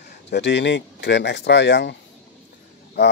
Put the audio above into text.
Jadi ini Grand Extra yang